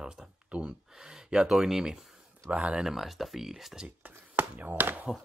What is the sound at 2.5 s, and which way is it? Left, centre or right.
Speech, right.